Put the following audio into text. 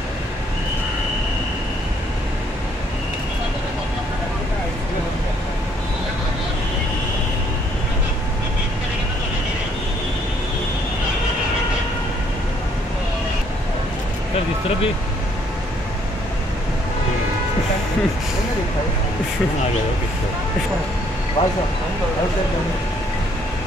Sir इस तरफ भी आ गया पिक्चर। Bye sir.